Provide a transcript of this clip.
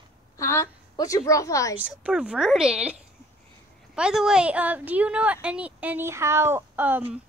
Huh? What's your bra size? So perverted. By the way, do you know any how?